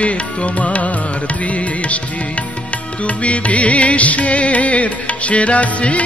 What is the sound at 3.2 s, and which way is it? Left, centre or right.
Music, left.